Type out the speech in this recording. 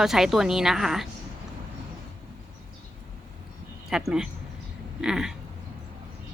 เราใช้ตัวนี้นะคะ ชัดไหม อ่ะ